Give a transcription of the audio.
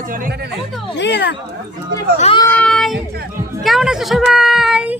High, কেমন আছো সবাই?